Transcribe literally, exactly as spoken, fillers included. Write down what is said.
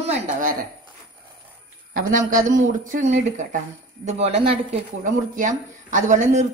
വേണ്ട വേറെ. അപ്പൊ നമുക്കത് മുറിച്ച് ഇങ്ങനെ എടുക്കട്ടോ. ഇതുപോലെ നടുക്കേ കൂടെ മുറിക്കാം. അതുപോലെ നിർ